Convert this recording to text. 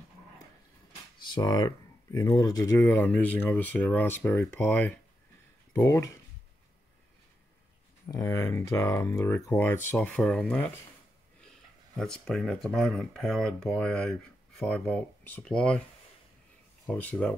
So in order to do that, I'm using obviously a Raspberry Pi board and the required software on that. That's been at the moment powered by a 5-volt supply. Obviously that